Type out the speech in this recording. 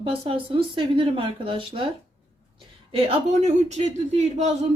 Basarsanız sevinirim arkadaşlar. Abone ücretli değil. Bazı.